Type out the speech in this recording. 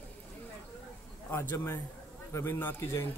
आज जब मैं रविन्द्रनाथ की जयंती।